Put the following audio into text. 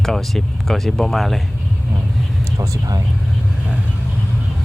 90 90บ่มาเลย 90 high.